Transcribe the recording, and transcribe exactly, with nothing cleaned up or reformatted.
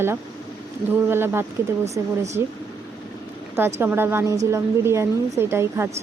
দুপুরবেলা ভাত খেতে বসে পড়েছি। তো আজকে আমরা বানিয়েছিলাম বিরিয়ানি, সেটাই খাচ্ছি।